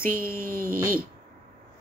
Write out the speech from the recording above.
Sí.